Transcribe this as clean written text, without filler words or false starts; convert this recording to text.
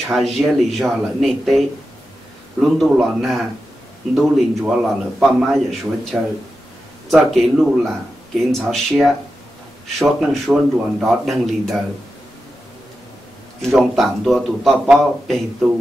Cha dễ lý do là nê tê luôn tu lò na tu linh chúa lò lợ ba má và số chơi cho cái lu là cái草xe số năng số đuồn đó đang lì đời rong tạm tua tụ to bao bề tu.